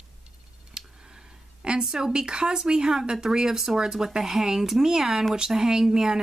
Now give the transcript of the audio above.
And so because we have the Three of Swords with the Hanged Man, which the Hanged Man